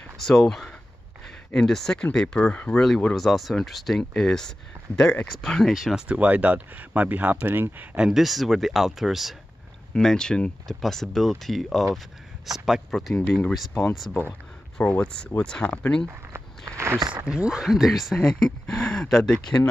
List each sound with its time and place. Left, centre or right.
0.2 s speech: centre
3.2 s speech: centre
5.9 s speech: centre
8.0 s speech: centre
9.9 s speech: centre
14.8 s speech: centre
16.7 s speech: right
17.1 s speech: centre
18.2 s speech: centre